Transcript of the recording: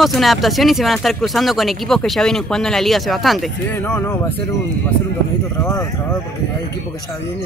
Una adaptación y se van a estar cruzando con equipos que ya vienen jugando en la liga hace bastante. Sí, no, va a ser un torneito trabado, porque hay equipos que ya vienen.